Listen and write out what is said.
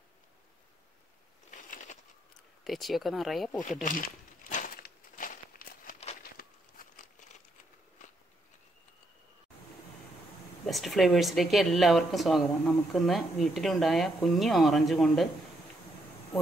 തെച്ചിയൊക്കെ നിറയെ പൂത്തിട്ടുണ്ട്. ബെസ്റ്റ് ഫ്ലേവേഴ്സിലേക്ക് എല്ലാവർക്കും സ്വാഗതം. നമുക്കിന്ന് വീട്ടിലുണ്ടായ കുഞ്ഞു ഓറഞ്ച് കൊണ്ട്